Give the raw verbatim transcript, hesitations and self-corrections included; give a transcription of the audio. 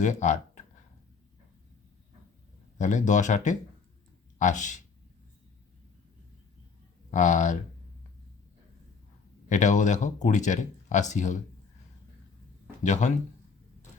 দুয়ে আট, তাহলে দশ আটে আশি। আর এটাও দেখো কুড়ি চারে আশি হবে। যখন।